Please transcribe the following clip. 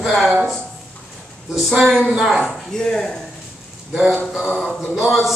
Pass the same night that the Lord.